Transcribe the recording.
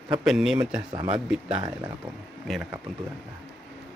ถ้าเป็นนี้มันจะสามารถบิดได้นะครับผมนี่นะครับเพื่อนๆนะ